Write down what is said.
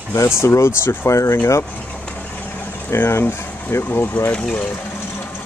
That's the Roadster firing up, and it will drive away.